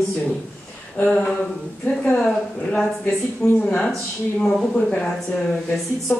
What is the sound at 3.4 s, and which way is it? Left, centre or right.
Speech, centre.